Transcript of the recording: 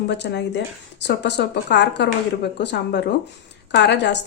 ತುಂಬ ಚೆನ್ನಾಗಿದೆ. ಸ್ವಲ್ಪ ಸ್ವಲ್ಪ ಖಾರ ಖಾರವಾಗಿರಬೇಕು ಸಾಂಬಾರು, ಖಾರ ಜಾಸ್ತಿ.